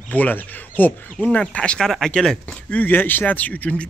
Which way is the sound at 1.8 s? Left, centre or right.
Centre.